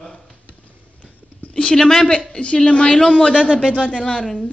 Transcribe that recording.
Și le mai luăm o dată pe toate la rând.